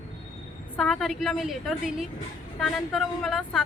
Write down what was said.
6 तारीखला me later दिली. त्यानंतर मग मला 7.